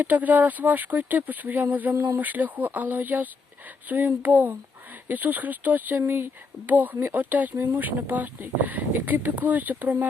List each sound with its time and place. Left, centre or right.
0.0 s speech: right